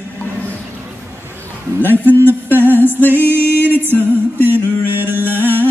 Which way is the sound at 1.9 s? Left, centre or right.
Right.